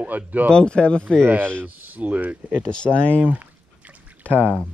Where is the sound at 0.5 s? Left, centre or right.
Left.